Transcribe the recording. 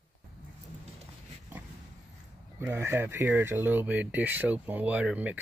What I have here is a little bit of dish soap and water mixed.